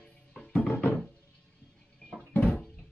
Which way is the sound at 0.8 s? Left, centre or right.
Left.